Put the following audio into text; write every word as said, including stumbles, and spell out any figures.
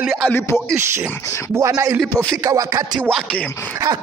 Alipoishi Bwana, ilipofika wakati wake.